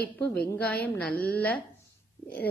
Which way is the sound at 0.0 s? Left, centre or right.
Centre.